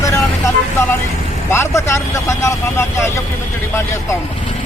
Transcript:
సౌకర్యాలను కల్పించాలని భారత కార్మిక సంఘాల సమాఖ్య ఐఎఫ్టీ నుంచి డిమాండ్ చేస్తా ఉన్నాం.